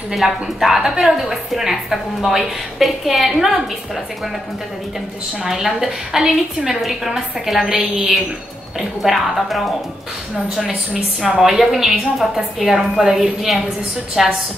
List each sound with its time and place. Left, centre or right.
0.1 s a woman's voice: centre
5.4 s a woman's voice: centre
10.5 s a woman's voice: centre
11.1 s a woman's voice: centre